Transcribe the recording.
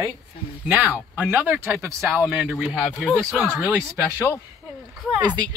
Now, another type of salamander we have here, this one's really special, is the